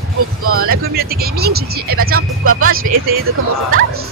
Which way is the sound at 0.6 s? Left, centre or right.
Right.